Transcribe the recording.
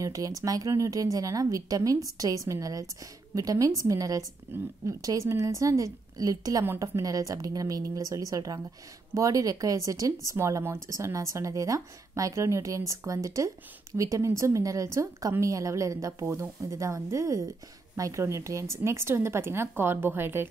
Micro nutrients என்னென்னா vitamins, trace minerals. Vitamins, minerals. Trace மினரல்ஸ்னால் அந்த little amount of minerals அப்படிங்கிற மீனிங்கில் சொல்லி சொல்கிறாங்க. Body requires it in small amounts. So நான் சொன்னதே தான், மைக்ரோ நியூட்ரியன்ஸ்க்கு வந்துட்டு விட்டமின்ஸும் மினரல்ஸும் கம்மி அளவில் இருந்தால் போதும். இதுதான் வந்து micro nutrients. Next வந்து பார்த்திங்கன்னா கார்போஹைட்ரேட்.